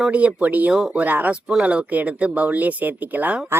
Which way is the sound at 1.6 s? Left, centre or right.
Right.